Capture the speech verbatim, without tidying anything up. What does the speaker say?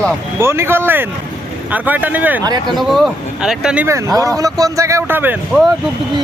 বনি করলেন? আর কয়টা নেবেন? আর একটা নেবো। আর একটা নেবেন? গরুগুলো কোন জায়গায় উঠাবেন? ও ডুগডুগি।